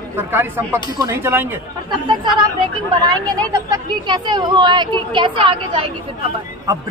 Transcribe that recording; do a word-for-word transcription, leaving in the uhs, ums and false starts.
सरकारी संपत्ति को नहीं जलाएंगे। पर तब तक सर आप ब्रेकिंग बनाएंगे नहीं, तब तक कि कैसे हुआ है कि कैसे आगे जाएगी फिर खबर? अब।